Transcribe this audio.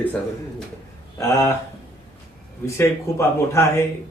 विषय खूप मोठा आहे.